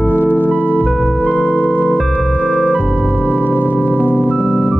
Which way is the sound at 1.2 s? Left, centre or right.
Left.